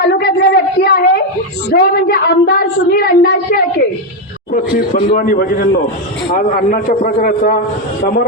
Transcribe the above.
तालुक्यातला व्यक्ती आहे, जो म्हणजे आमदार सुनील अण्णा शेळके. उपस्थित बंधू आणि भगिनींनो, आज अण्णाच्या प्रचाराचा समर.